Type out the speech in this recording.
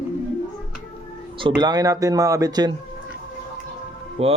So bilangin natin mga kabitsin.